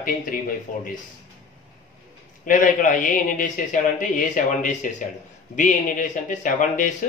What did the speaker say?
13 3/4 days. లేదా ఇక్కడ ఏ ఎన్ని డేస్ చేశాడంటే ఏ 7 డేస్ చేశాడు, బి ఎన్ని డేస్ అంటే 7 డేస్.